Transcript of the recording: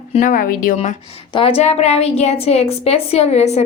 નવા વિડીયોમાં. તો આજે આપણે આવી ગયા છે એક સ્પેશિયલ રેસિપી.